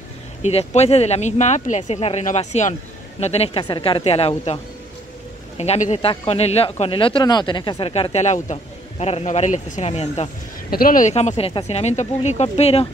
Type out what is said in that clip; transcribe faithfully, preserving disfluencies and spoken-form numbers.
Y después desde la misma app le haces la renovación. No tenés que acercarte al auto. En cambio, si estás con el, con el otro, no, tenés que acercarte al auto para renovar el estacionamiento. Nosotros lo dejamos en estacionamiento público, pero